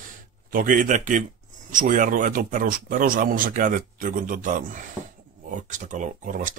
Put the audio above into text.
Toki itsekin suujarru etu perusammunnassa käytetty, kun oikeasta korvasta.